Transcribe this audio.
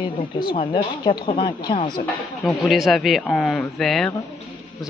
Donc elles sont à 9,95 €. Donc vous les avez en vert, vous